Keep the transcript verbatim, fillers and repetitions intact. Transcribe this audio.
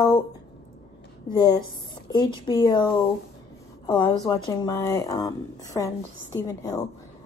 This H B O, oh, I was watching my um, friend Stephen Hill.